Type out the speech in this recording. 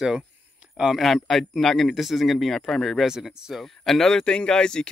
So, and I'm not gonna, this isn't gonna be my primary residence. So another thing, guys, you